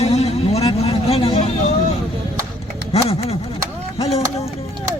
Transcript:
ಹೋರಾಟ. Hello hello.